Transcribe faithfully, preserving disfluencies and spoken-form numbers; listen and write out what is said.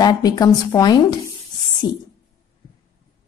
That becomes point C.